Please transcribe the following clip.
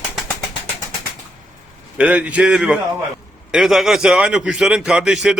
Beyler içeriye bir bak. Evet arkadaşlar, aynı kuşların kardeşleri.